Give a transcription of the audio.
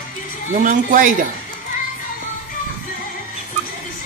能不能乖一点？